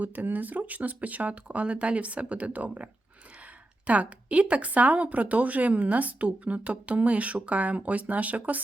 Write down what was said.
Бути незручно спочатку, але далі все буде добре. Так, і так само продовжуємо наступну. Тобто ми шукаємо ось наше.